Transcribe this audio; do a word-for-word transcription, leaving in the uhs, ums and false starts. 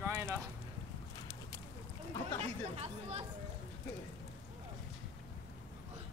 Dry enough. I thought he did.